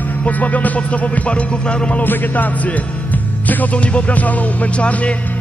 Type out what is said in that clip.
Pozbawione podstawowych warunków na normalną wegetację. Przechodzą niewyobrażalną męczarnię.